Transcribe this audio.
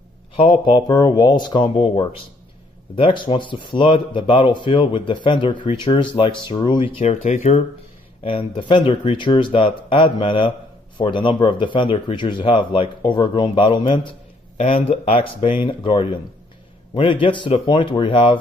How Pauper Walls combo works. The deck wants to flood the battlefield with defender creatures like Saruli Caretaker and defender creatures that add mana for the number of defender creatures you have, like Overgrown Battlement and Axebane Guardian. When it gets to the point where you have